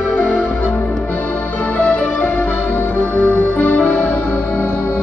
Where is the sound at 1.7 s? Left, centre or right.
Left.